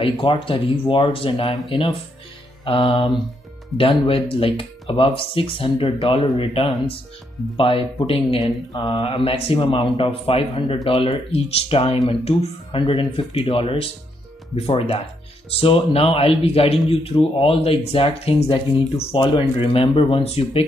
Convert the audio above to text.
I got the rewards and I'm enough done with like above $600 returns by putting in a maximum amount of $500 each time and $250 before that. So now I'll be guiding you through all the exact things that you need to follow and remember once you pick.